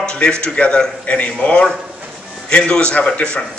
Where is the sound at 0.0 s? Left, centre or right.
Centre.